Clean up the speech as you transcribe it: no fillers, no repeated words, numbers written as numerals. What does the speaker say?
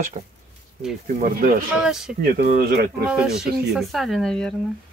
Эх ты мордашка. Малыши. Нет, она нажрать просто. Малыши не сосали, наверное.